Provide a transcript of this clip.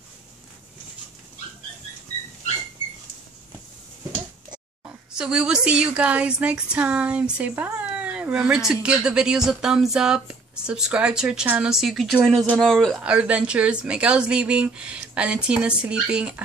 So we will see you guys next time. Say bye. Remember to give the videos a thumbs up. Subscribe to our channel so you can join us on our adventures. Miguel's leaving. Valentina's sleeping.